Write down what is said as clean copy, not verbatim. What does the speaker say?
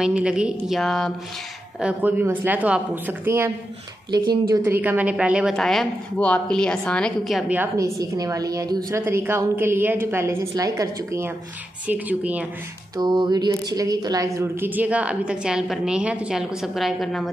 नहीं लगी या कोई भी मसला है तो आप पूछ सकती हैं। लेकिन जो तरीका मैंने पहले बताया वो आपके लिए आसान है क्योंकि अभी आप नहीं सीखने वाली हैं। दूसरा तरीका उनके लिए है जो पहले से सिलाई कर चुकी हैं, सीख चुकी हैं। तो वीडियो अच्छी लगी तो लाइक ज़रूर कीजिएगा। अभी तक चैनल पर नए हैं तो चैनल को सब्सक्राइब करना मत।